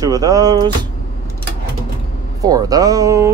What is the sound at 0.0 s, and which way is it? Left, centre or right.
Speech, centre.